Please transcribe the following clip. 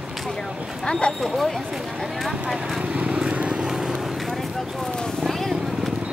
Anta to oy, ang sila anak.